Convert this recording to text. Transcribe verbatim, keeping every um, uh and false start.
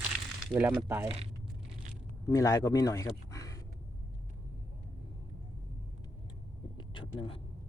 เวลามันตาย มีหลายก็มีหน่อยครับ ชุดหนึ่ง